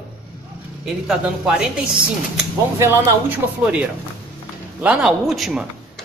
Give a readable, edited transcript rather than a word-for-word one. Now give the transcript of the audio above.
Ele está dando 45. Vamos ver lá na última floreira. Lá na última,